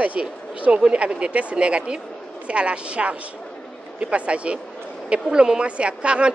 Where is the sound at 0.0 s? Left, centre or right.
Right.